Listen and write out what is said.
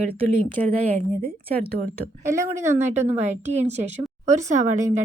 വെളുത്തുള്ളിയും ചെറുതായി അരിഞ്ഞത് ചേർത്ത് കൊടുത്തു. എല്ലാം കൂടി നന്നായിട്ടൊന്ന് വഴറ്റിയതിന് ശേഷം ഒരു സവാളയും